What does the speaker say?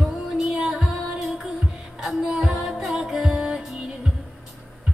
に歩くあなたがいる。